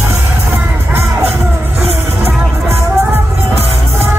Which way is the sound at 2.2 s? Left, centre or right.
Right.